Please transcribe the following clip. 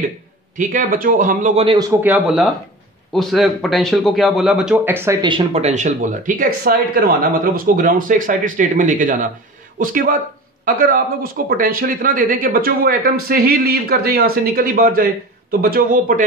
ठीक है बच्चों, हम लोगों ने उसको क्या बोला, उस पोटेंशियल को क्या बोला बच्चों, एक्साइटेशन पोटेंशियल बोला, ठीक है। एक्साइट करवाना मतलब उसको ग्राउंड से एक्साइटेड स्टेट में लेके जाना। उसके बाद अगर आप लोग उसको पोटेंशियल इतना दे दें कि बच्चों वो एटम से ही लीव कर जाए, यहां से निकल ही बाहर जाए, तो बच्चों वो